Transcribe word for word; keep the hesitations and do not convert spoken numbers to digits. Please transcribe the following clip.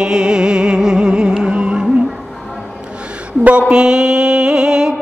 បុក។